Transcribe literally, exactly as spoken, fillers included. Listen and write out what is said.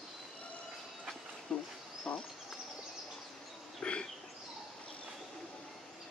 Đó.